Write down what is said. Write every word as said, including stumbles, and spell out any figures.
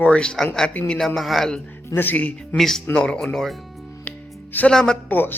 Course, ang ating minamahal na si Miss Nora Aunor. Salamat po.